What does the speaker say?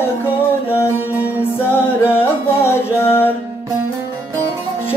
Kolan sara bajar.